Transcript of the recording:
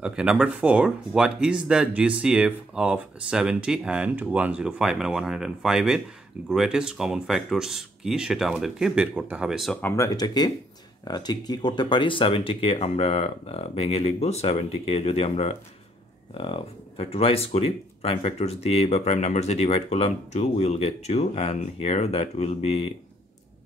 Okay, number 4, what is the GCF of 70 and 105? মানে 105 এর greatest common factors কি, সেটা আমাদেরকে বের করতে হবে। সো আমরা এটাকে ঠিক কি করতে পারি? 70কে আমরা ভেঙে লিখব। 70কে যদি আমরা ফ্যাক্টরাইজ করি, প্রাইম ফ্যাক্টরস দিয়ে বা প্রাইম নাম্বার দিয়ে ডিভাইড করলাম 2, will get 2, and here that will be.